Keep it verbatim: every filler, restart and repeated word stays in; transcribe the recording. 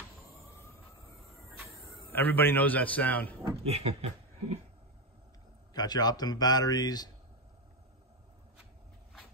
Everybody knows that sound. Got your Optima batteries.